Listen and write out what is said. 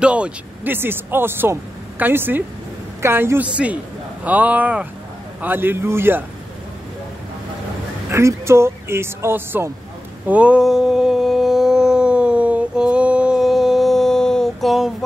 Doge. This is awesome. Can you see? Can you see? Ah, hallelujah. Crypto is awesome. Oh.